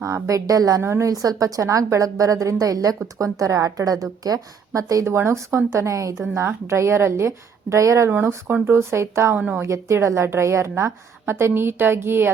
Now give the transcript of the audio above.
ಬೆಡ್ಡೆಲ್ಲನೂ. ಇಲ್ಲಿ ಸ್ವಲ್ಪ ಚೆನ್ನಾಗಿ ಬೆಳಕು ಬರೋದ್ರಿಂದ ಇಲ್ಲೇ ಕುತ್ಕೊತಾರೆ ಆಟಾಡೋದಕ್ಕೆ. ಮತ್ತು ಇದು ಒಣಗಿಸ್ಕೊತಾನೆ ಇದನ್ನು ಡ್ರೈಯರಲ್ಲಿ. ಡ್ರೈಯರಲ್ಲಿ ಒಣಗಿಸ್ಕೊಂಡ್ರೂ ಸಹಿತ ಅವನು ಎತ್ತಿಡಲ್ಲ ಡ್ರೈಯರ್ನ. ಮತ್ತು ನೀಟಾಗಿ.